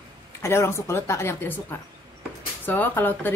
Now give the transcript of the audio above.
Ada orang suka letak, ada yang tidak suka. So, kalau